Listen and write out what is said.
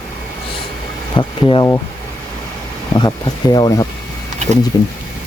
ผักแพวนะครับผักแพวนะครับ ตัวนี้จะเป็น